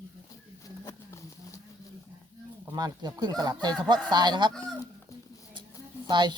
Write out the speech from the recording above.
ประมาณเกือบครึ่งตลับใส่เฉพาะทรายนะครับ ทราย